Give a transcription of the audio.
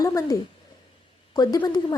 కొద్దిమందికి.